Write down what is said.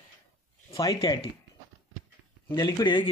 530. இந்த லிக்விட் எதுக்கு?